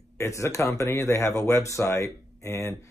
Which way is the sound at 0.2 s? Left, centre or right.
Left.